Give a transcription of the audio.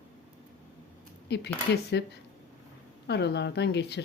İpi kesip aralardan geçir.